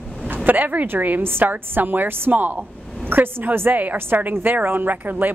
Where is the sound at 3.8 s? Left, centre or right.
Right.